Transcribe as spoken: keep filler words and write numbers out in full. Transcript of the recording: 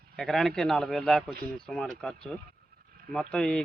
ఎకరానికి నలభై వేలు దాకా వచ్చింది సుమారు ఖర్చు మొత్తం. ఈ.